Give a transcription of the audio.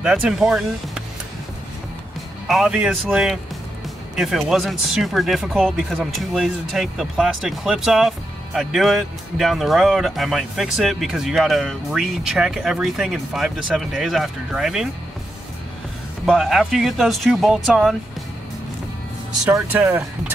That's important. Obviously, if it wasn't super difficult because I'm too lazy to take the plastic clips off, I'd do it. Down the road, I might fix it because you gotta recheck everything in 5 to 7 days after driving. But after you get those two bolts on, start to